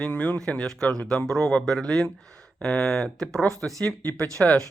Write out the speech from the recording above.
Мюнхен, я ж кажу, Домброва, Берлін. Ти просто сів і печеш.